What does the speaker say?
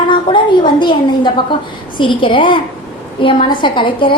கூட நீ வந்து என்னை இந்த பக்கம் சிரிக்கிற, என் மனசை கலைக்கிற.